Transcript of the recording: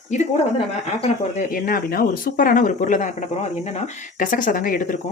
இது கூட வந்து நம்ம ஆட் பண்ண போகிறது என்ன அப்படின்னா, ஒரு சூப்பரான ஒரு பொருளை தான் ஆட் பண்ண போகிறோம். அது என்னன்னா கசகசா தாங்க எடுத்திருக்கோம்.